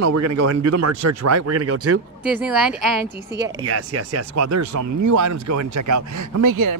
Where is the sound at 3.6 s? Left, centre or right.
Right.